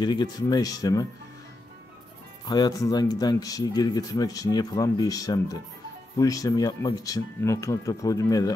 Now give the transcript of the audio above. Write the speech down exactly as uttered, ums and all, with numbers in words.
Geri getirme işlemi hayatınızdan giden kişiyi geri getirmek için yapılan bir işlemdir. Bu işlemi yapmak için nokta nokta koyduğum yere